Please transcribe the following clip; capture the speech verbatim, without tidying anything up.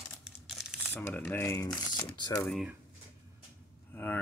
Some of the names, I'm telling you. All right.